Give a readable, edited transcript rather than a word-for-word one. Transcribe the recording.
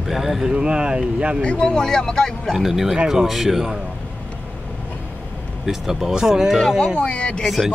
In the new enclosure. This Thabarwa Center.